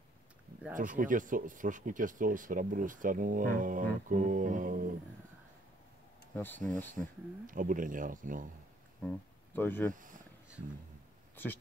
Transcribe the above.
Trošku tě z toho svrabu dostanu a jako Jasný, jasný. A bude nějak, no. Takže 3.